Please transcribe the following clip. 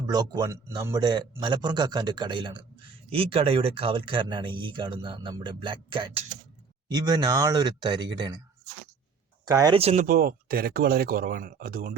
Block 1 നമ്മുടെ മലപ്പുറം കാക്കാന്റെ കടയിലാണ്. ഈ കടയുടെ കാവൽക്കാരനാണ് ഈ കാണുന്ന നമ്മുടെ ബ്ലാക്ക് കാറ്റ്. ഇവൻ ആളൊരു തരികിടയാണ്. കയറി ചെന്നപ്പോൾ തിരക്ക് വളരെ കുറവാണ്. അതുകൊണ്ട്.